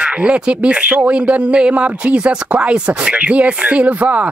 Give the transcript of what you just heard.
Let it be so in the name of Jesus Christ. Their silver.